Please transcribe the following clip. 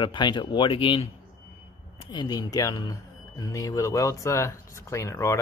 To paint it white again, and then down in there where the welds are, just clean it right